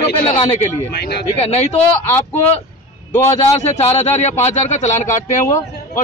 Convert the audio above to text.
पे लगाने के लिए, ठीक है। नहीं तो आपको 2000 से 4000 या 5000 का चालान काटते हैं वो। और।